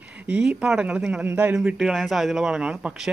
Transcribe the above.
ഈ പാഠങ്ങൾ നിങ്ങൾ എന്തായാലും വിട്ട് കളയാൻ സാധ്യതയുള്ള പാഠങ്ങളാണ്. പക്ഷേ